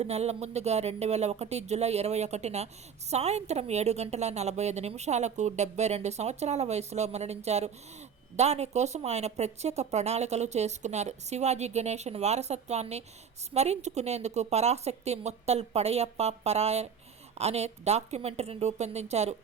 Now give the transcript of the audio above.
నెలల ముందుగా 2001 జూలై 21న సాయంత్రం 7:45 72 సంవత్సరాల వయసులో మరణించారు. దానికోసం ఆయన ప్రత్యేక ప్రణాళికలు చేసుకున్నారు. శివాజీ గణేశన్ వారసత్వాన్ని స్మరించుకునేందుకు పరాశక్తి ముత్తల్ పడయప్ప పరాయ్ అనే డాక్యుమెంటరీని రూపొందించారు.